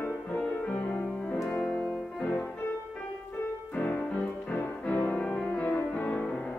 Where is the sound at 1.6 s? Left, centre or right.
Centre.